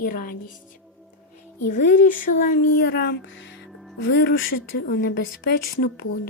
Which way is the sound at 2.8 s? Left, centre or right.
Left.